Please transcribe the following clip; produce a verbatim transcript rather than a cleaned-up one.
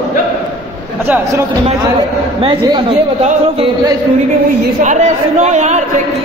अच्छा सुनो सुनो, मैं मैं ये, ये बताओ केरला स्टोरी में वो ये सब। अरे सुनो यार।